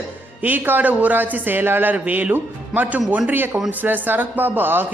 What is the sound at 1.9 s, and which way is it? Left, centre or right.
Speech, right.